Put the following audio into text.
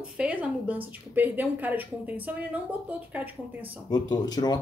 Fez a mudança, tipo, perdeu um cara de contenção e ele não botou outro cara de contenção. Botou, tirou um.